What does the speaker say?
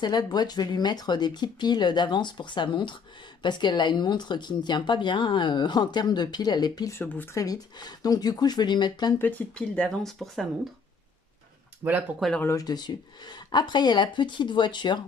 Celle-là de boîte, je vais lui mettre des petites piles d'avance pour sa montre, parce qu'elle a une montre qui ne tient pas bien en termes de piles. Les piles se bouffent très vite. Donc du coup, je vais lui mettre plein de petites piles d'avance pour sa montre. Voilà pourquoi l'horloge dessus. Après, il y a la petite voiture.